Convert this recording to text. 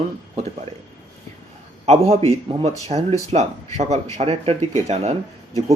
হতে পারে। আবহাওয়াবিদ মোহাম্মদ শাহিনুল ইসলাম সকাল 8:30টার দিকে জানান যে।